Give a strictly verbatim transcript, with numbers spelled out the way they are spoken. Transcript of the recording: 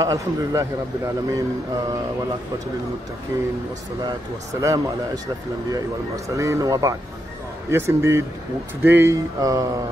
Alhamdulillahi Rabbil Alameen, uh, wal aqibatu lil muttaqin, wassalatu wassalamu ala ashrafil anbiya'i wal mursalin, wa ba'd. Yes, indeed, today uh,